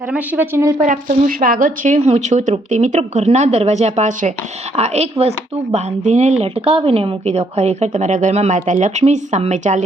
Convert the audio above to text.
ધર્મશિવા channel પર આપ સૌનું સ્વાગત છે. હું છું તૃપ્તિ. મિત્રો, ઘરના દરવાજા પાસે આ એક વસ્તુ બાંધીને લટકાવીને મૂકી દો, ખરેખર તમારા ઘરમાં માતા લક્ષ્મી સામે ચાલી.